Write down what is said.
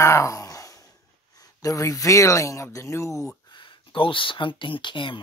Now, the revealing of the new ghost hunting camera.